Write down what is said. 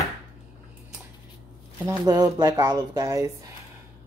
And I love black olive, guys.